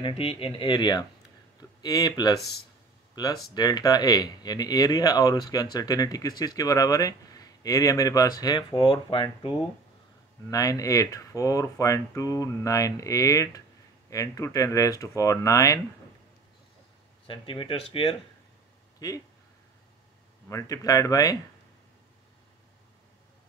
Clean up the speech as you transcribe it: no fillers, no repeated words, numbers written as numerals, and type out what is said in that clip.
In area, तो A plus plus delta A, यानी area और उसके अनसर्टेनिटी किस चीज़ के बराबर है? एरिया मेरे पास है 4.298, 4.298 into 10 raise to power 9 centimeter square, ठीक, मल्टीप्लाइड बाय।